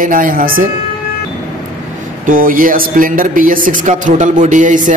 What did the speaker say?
लेना है यहाँ से। तो ये स्प्लेंडर BS6 का थ्रोटल बॉडी है, इसे।